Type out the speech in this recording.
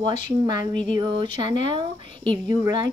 Watching my video channel. If you like.